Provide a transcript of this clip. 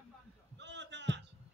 Leadás!